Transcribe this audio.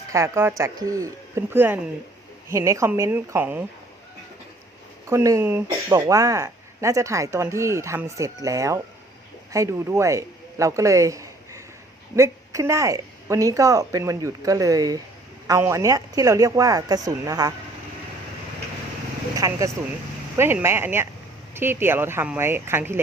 ค่ะก็จากที่เพื่อนๆเห็นในคอมเมนต์ของ คนหนึ่งบอกว่าน่าจะถ่ายตอนที่ทำเสร็จแล้ว ให้ดูด้วย เราก็เลย นึกขึ้นได้ วันนี้ก็เป็นวันหยุดก็เลย เอาอันเนี้ยที่เราเรียกว่ากระสุนนะคะ คันกระสุนเพื่อนเห็นไหมอันเนี้ยที่เตี่ยเราทำไว้ครั้งที่